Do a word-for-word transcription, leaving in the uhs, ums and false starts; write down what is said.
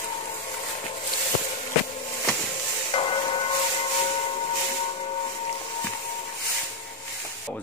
Was.